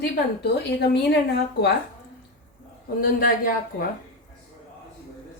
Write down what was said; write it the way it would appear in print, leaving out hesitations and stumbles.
ಬಂತು. ಈಗ ಮೀನನ್ನು ಹಾಕುವ, ಒಂದೊಂದಾಗಿ ಹಾಕುವ.